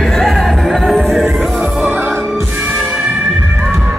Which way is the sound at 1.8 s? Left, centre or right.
Right.